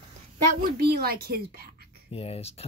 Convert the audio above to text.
That would be like his pack. Yeah, his.